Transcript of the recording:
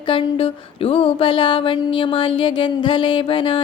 കണ്ടു രൂപലാവണ്യമാല്യഗന്ധലേപന.